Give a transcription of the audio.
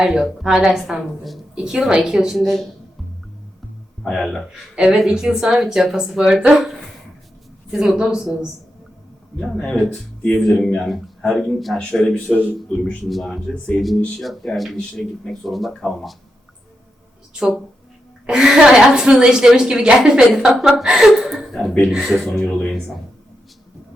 Yok. Hala İstanbul'dayım. 2 yıl mı? 2 yıl içinde. Hayaller. Evet, 2 yıl sonra bitiyor pasaportum. Siz mutlu musunuz? Yani evet diyebilirim yani. Her gün yani şöyle bir söz duymuştum daha önce. Sevdiğin işi yap ki her gün işe gitmek zorunda kalma. Çok hayatınıza işlemiş gibi gelmedi ama. Yani belli bir süre sonra yoruluyor insan.